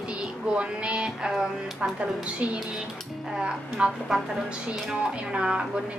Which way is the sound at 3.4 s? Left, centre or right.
Centre.